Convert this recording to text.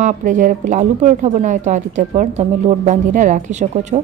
આપણે જ્યારે પેલા આલુ પરોઠા બનાવે તો આ રીતે પણ તમે લોટ બાંધીને રાખી શકો છો.